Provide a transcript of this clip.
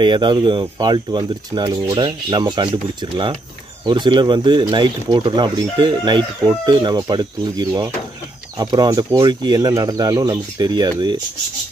ஏதாவது ஃபால்ட் வந்துருச்சுனாலும் கூட நம்ம கண்டுபிடிச்சிடலாம். ஒரு சிலர் வந்து நைட்டு போட்டுடலாம் அப்படின்ட்டு நைட்டு போட்டு நம்ம படுத்து தூங்கிடுவோம். அப்புறம் அந்த கோழிக்கு என்ன நடந்தாலும் நமக்கு தெரியாது.